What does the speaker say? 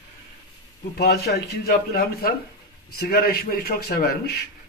Bu padişah 2. Abdülhamit Han sigara içmeyi çok severmiş.